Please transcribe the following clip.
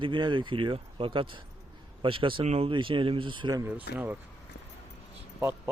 Dibine dökülüyor. Fakat başkasının olduğu için elimizi süremiyoruz. Şuna bak. Pat pat.